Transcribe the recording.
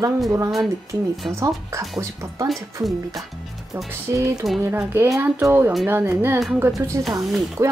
노랑노랑한 느낌이 있어서 갖고 싶었던 제품입니다. 역시 동일하게 한쪽 옆면에는 한글 표시사항이 있고요.